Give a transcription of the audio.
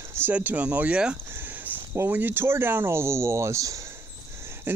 Said to him, oh yeah? Well, when you tore down all the laws and